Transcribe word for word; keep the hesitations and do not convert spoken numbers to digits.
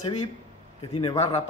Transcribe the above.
V I P, que tiene barra.